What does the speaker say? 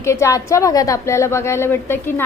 मालिकेच्या आजच्या भागात आपल्याला बघायला भेटतं की.